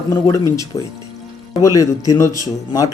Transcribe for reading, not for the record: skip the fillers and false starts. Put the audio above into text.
కూడా మించిపోయింది. పర్వాలేదు, తినొచ్చు.